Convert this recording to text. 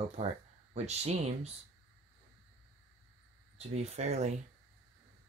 Part, which seems to be fairly.